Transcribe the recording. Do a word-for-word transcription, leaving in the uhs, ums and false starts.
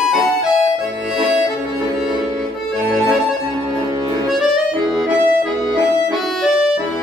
(no speech)